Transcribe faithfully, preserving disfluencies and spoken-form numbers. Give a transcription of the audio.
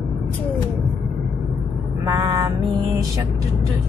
Two. Mommy shark do do.